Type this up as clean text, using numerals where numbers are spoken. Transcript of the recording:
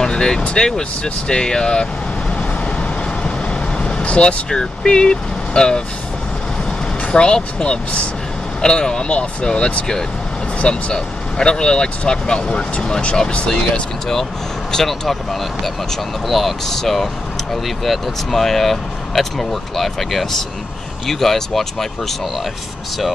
Today was just a cluster beep of problems. I don't know, I'm off though, that's good. That's thumbs up. I don't really like to talk about work too much, obviously you guys can tell, because I don't talk about it that much on the vlogs, so I leave that. That's my work life, I guess, and you guys watch my personal life, so.